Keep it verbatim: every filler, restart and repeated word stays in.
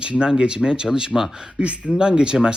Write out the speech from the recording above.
İçinden geçmeye çalışma. Üstünden geçemezsin.